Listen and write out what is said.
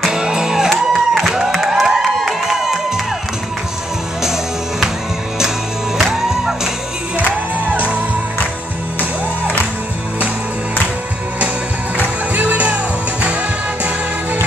Here we go.